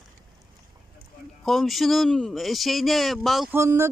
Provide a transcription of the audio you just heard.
Komşunun şeyine, balkonuna.